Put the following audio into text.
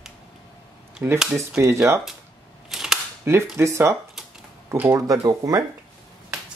Lift this page up. Lift this up to hold the document.